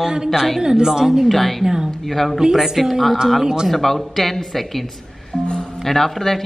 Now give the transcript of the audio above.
Time, long time. You have to press it almost about 10 seconds, and after that